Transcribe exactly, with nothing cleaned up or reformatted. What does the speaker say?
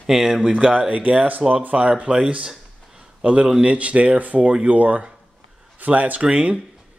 And we've got a gas log fireplace, a little niche there for your flat screen.